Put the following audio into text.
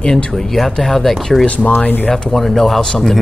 Into it. You have to have that curious mind. You have to want to know how something